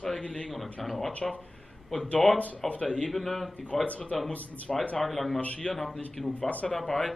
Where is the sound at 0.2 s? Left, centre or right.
Left.